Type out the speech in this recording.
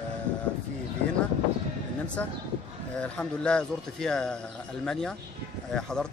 في فيينا النمسا. الحمد لله زرت فيها ألمانيا، حضرت.